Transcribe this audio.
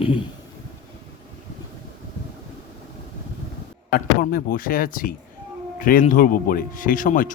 প্ল্যাটফর্মে বসে আছি, ট্রেন ধরবো পরে। সেই সময়।